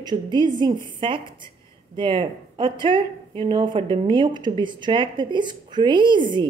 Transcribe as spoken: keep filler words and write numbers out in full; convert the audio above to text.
To disinfect their udder, you know, for the milk to be extracted. It's crazy.